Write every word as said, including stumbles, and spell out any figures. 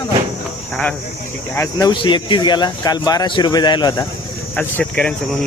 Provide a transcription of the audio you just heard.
हा, ठीक आहे. आज नऊशे एकतीस गेला, काल बाराशे रुपये जायला होता. आज शेतकऱ्यांचं म्हणणं.